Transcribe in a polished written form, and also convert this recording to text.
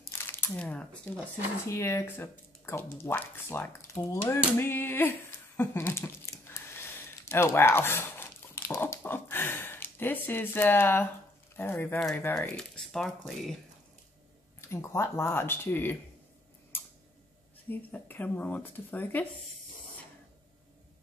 Yeah, still got scissors here because I've got wax like all over me. Oh wow. This is very, very, very sparkly and quite large too. See if that camera wants to focus.